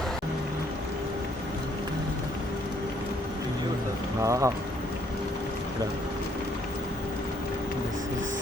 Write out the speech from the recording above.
This is.